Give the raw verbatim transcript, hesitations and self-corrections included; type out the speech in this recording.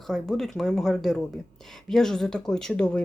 Хай будуть в моєму гардеробі. В'яжу з такої чудової.